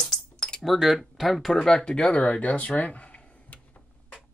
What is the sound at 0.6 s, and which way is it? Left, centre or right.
Speech, centre.